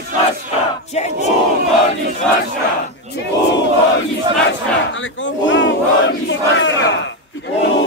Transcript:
Maćka! Uwolnić Maćka! Uwolnić Maćka! Uwolnić Maćka!